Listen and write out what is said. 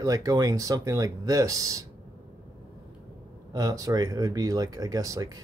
Like going something like this. Sorry, it would be like, I guess like